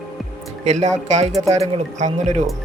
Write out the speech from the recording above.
എല്ലാ കായിക താരങ്ങളും അങ്ങനൊരു